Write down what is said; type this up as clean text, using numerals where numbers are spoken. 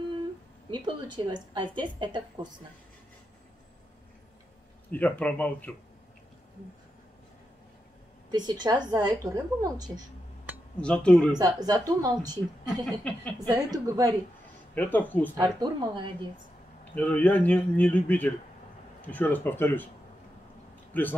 Не получилось. А здесь это вкусно. Я промолчу. Ты сейчас за эту рыбу молчишь? За ту рыбу. За ту молчи. За эту говори. Это вкусно. Артур молодец. Я говорю, я не любитель, еще раз повторюсь,